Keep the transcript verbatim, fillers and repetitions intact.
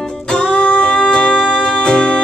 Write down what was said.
I